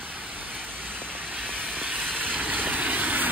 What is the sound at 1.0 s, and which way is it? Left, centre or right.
Vehicle, right.